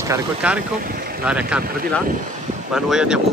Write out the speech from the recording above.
Carico e carico, l'area camper di là, ma noi andiamo.